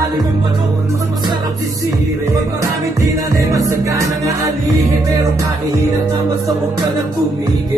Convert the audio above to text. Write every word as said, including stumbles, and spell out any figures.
Malalim ang balon, mas masarap sisiri. Pag maraming tinanim, masagana nga anihin. Pero kahihina na basta huwag ka lang tumigil.